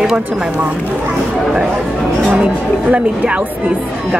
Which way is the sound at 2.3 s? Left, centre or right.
Right.